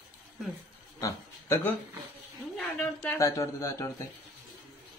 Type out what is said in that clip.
ആ തക്കു, താറ്റോടുത്തെ താറ്റോടുത്തെ.